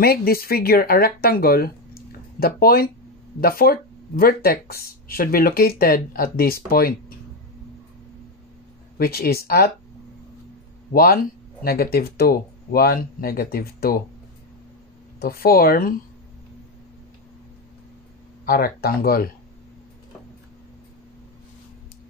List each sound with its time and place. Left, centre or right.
0.0 s speech: left
8.9 s speech: left
10.9 s a man's voice: left
15.1 s speech: left
18.4 s speech: left